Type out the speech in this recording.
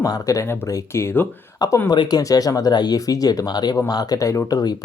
Market അതിനെ break ചെയ്തു. അപ്പം ബ്രേക്ക് ചെയ്തതിന് ശേഷം അതൊരു IFVG ആയിട്ട് മാറി. അപ്പോൾ മാർക്കറ്റ് അതിലോട്ട്.